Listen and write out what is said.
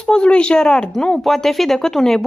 Spus lui Gerard, nu poate fi decât un nebun.